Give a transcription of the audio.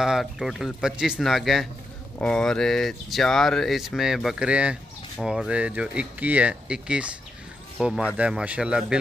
Total 25 नाग हैं और 4 इसमें बकरे हैं और जो 21 है, 21 वो मादा है माशाल्लाह।